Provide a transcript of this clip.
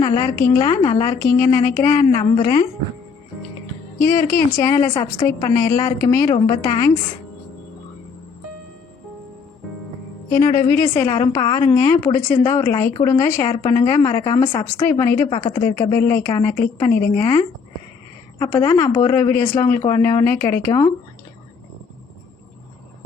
நல்லா இருக்கீங்களா? நல்லா இருக்கீங்கன்னு நினைக்கிறேன், நம்புகிறேன். இது வரைக்கும் என் சேனலை சப்ஸ்கிரைப் பண்ண எல்லாருக்குமே ரொம்ப thanks. என்னோடய வீடியோஸ் எல்லோரும் பாருங்கள். பிடிச்சிருந்தா ஒரு லைக் கொடுங்க, ஷேர் பண்ணுங்கள். மறக்காமல் சப்ஸ்கிரைப் பண்ணிவிட்டு பக்கத்தில் இருக்க பெல் ஐக்கானை கிளிக் பண்ணிவிடுங்க. அப்போ தான் நான் போடுற வீடியோஸ்லாம் உங்களுக்கு உடனே உடனே கிடைக்கும்.